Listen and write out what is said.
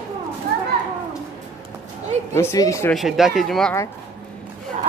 يوسف يشتري شدات يا جماعة.